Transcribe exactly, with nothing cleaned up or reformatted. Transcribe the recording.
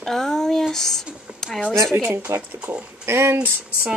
Oh, yes. I always forget. So that we can collect the coal. And some.